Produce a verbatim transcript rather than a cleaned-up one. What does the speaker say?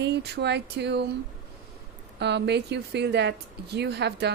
Try to uh, make you feel that you have done.